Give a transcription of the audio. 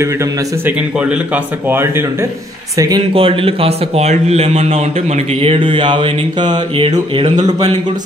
వీటం నచ్చితే సెకండ్ క్వాలిటీలో కాస్త క్వాలిటీలు ఉంటాయి. సెకండ్ క్వాలిటీలో కాస్త క్వాలిటీలు ఏమన్నా ఉంటే మనకి 750 ఇంకా 700 రూపాయలు కూడా.